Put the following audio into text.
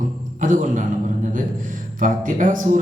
അതുകൊണ്ടാണ് പറഞ്ഞത് ഫാത്തിഹ.